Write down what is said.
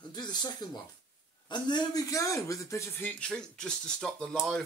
And do the second one. And there we go, with a bit of heat shrink just to stop the live